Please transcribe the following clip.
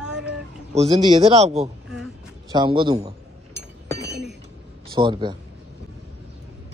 उस दिन दिए थे ना आपको? हाँ। शाम को दूंगा। 100 रुपया।